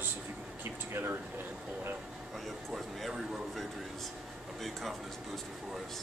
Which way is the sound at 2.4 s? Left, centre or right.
Centre.